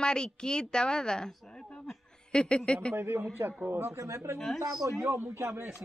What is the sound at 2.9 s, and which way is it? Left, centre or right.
Speech, right.